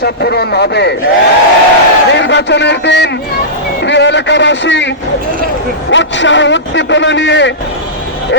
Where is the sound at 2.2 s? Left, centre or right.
Left.